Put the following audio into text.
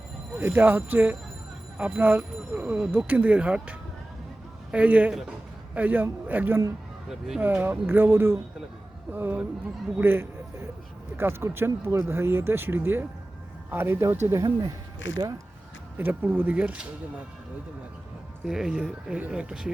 এটা হচ্ছে আপনার দক্ষিণ দিকের ঘাট। এই যে একজন গৃহবধূ পুকুরে কাজ করছেন, পুকুরের ইয়েতে সিঁড়ি দিয়ে। আর এটা হচ্ছে দেখেন, এটা এটা পূর্ব দিকের, এই যে একটা।